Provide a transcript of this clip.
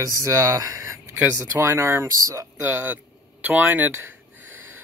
Because the twine arms, the twine had